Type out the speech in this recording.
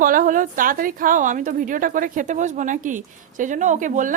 বলা হলো তাড়াতাড়ি খাও, আমি তো ভিডিওটা করে খেতে বসবো নাকি, সেই জন্য ওকে বললাম।